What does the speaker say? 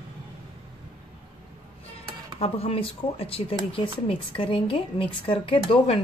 अब हम इसको अच्छी तरीके से मिक्स करेंगे। मिक्स करके 2 घंटे।